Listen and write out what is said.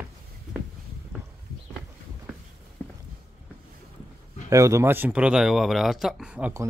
Evo, domaćin prodaje ova vrata. Ako